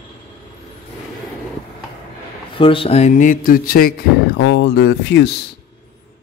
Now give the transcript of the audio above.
First, I need to check all the fuse.